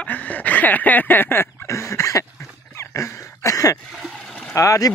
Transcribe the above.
Adi.